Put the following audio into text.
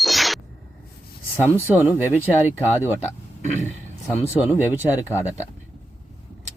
సంసోను వ్యభిచారి కాదు అట. సంసోను వ్యభిచారి కాదట.